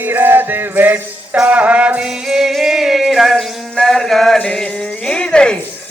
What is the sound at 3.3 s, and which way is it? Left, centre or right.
Mantra, centre.